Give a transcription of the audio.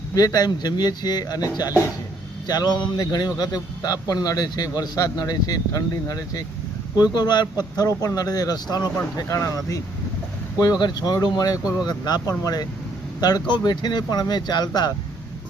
બે ટાઈમ જમીએ છીએ અને ચાલીએ છીએ. ચાલવામાં અમને ઘણી વખતે તાપ પણ નડે છે, વરસાદ નડે છે, ઠંડી નડે છે, કોઈ કોઈ વાર પથ્થરો પણ નડે છે, રસ્તાનો પણ ઠેકાણા નથી. કોઈ વખત છોયડું મળે, કોઈ વખત ના પણ મળે. તડકો બેઠીને પણ અમે ચાલતા.